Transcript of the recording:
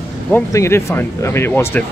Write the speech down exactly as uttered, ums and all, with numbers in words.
One thing I did find, I mean, it was different.